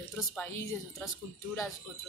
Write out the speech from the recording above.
Otros países, otras culturas, otros.